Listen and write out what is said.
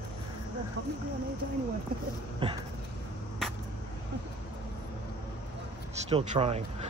Still trying.